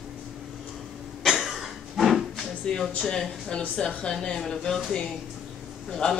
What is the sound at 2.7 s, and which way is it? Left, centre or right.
Speech, centre.